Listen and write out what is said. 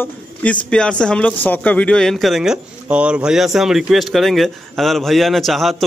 इस प्यार से हम लोग शौक का वीडियो एंड करेंगे और भैया से हम रिक्वेस्ट करेंगे, अगर भैया ने चाहा तो।